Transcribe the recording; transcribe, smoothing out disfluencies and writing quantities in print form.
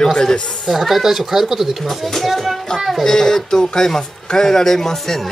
了解です。破壊対象変えることできますよね。確か。変えます。変えられませんね。